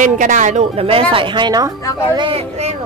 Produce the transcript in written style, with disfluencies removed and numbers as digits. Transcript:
ล่นก็ได้ลูกเดี๋ยวแม่ใส่ให้เนาะ แต่แม่